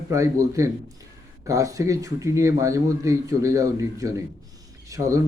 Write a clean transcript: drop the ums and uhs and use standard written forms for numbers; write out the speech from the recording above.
প্রায় বলতেন, কাজ থেকে ছুটি নিয়ে মাঝে মধ্যেই চলে যাও নির্জনে, সাধন।